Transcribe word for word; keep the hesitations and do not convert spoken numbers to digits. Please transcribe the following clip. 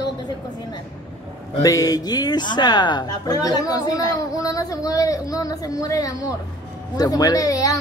Tengo que hacer cocinar. ¡Belleza! Ajá, la prueba de la uno, uno, uno no se mueve, uno no se muere de amor. Uno se, se muere, muere de hambre.